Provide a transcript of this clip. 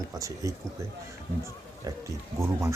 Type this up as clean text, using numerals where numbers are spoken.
আছে। এই কূপে একটি গরু মাংস।